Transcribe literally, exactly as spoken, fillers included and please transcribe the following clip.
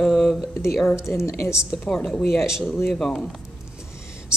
Of the earth, and it's the part that we actually live on.